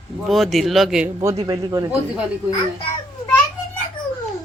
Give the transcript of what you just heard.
বদির লগে বদি পাইলি কোনে? বদি বালি কই না।